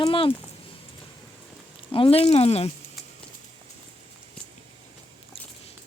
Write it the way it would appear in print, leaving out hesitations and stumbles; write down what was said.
Tamam. Alırım onu.